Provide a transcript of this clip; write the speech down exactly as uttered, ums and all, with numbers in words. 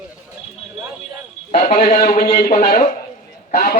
Sarpanch open చేయించుకున్నారు. కాప.